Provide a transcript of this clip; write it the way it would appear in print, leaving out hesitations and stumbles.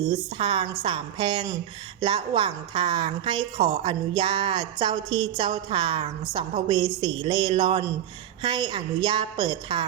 ทางสามแพร่ง ระหว่างทางให้ขออนุญาตเจ้าที่เจ้าทางสัมภเวสีเร่ร่อน ให้อนุญาตเปิดทาง